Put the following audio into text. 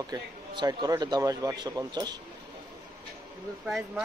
ওকে, side করো, এটার দাম আসবে 850। এগুলোর প্রাইস।